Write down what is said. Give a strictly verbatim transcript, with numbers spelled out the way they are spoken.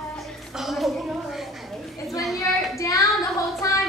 Oh. It's when you're down the whole time.